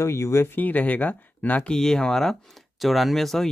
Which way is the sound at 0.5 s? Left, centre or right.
Left.